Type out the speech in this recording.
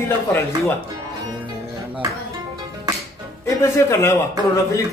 La Faransi wa? I bɛ se ka na wa? Kɔrɔnafili.